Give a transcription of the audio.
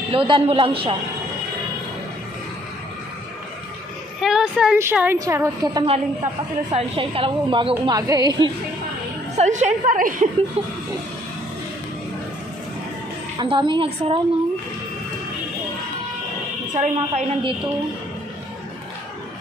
Loadan mo lang siya. Hello, sunshine! Charot, katanghaling tapat. Hello, sunshine. Kala mo umaga-umaga eh. Sunshine pa rin. Ang daming nagsara, no? Nagsara yung mga kainan dito.